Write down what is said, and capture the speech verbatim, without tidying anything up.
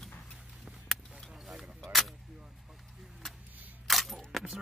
Not gonna fire.